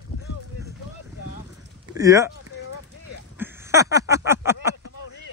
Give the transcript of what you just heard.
Yeah.